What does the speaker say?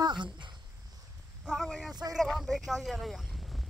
Maahan, waxa weeyaan say rabaan bay kaa yeelayaan.